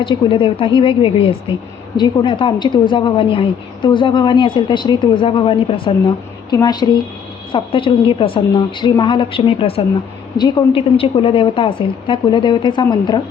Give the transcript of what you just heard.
कुलदेवता ही वेगवेगळी असते. जी कोणी आता आमची तुळजाभवानी आहे, तुळजाभवानी असेल तर श्री तुळजाभवानी प्रसन्न किंवा श्री सप्तशृंगी प्रसन्न, श्री महालक्ष्मी प्रसन्न, जी कोणती तुमची कुलदेवता असेल त्या कुलदेवतेचा मंत्र.